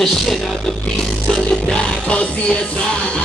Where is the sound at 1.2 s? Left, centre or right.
Centre.